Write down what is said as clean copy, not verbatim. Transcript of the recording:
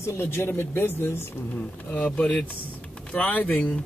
It's a legitimate business, but it's thriving.